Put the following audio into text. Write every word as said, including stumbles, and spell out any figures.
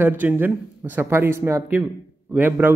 Search engine safari इसमें आपके web browser.